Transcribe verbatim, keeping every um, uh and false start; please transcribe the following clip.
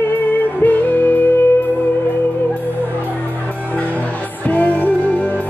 Me. Stay.